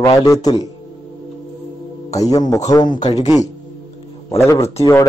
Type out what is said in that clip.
ദേവാലയത്തിൽ കയ്യും മുഖവും കഴുകി വളരെ വൃത്തിയോടെ.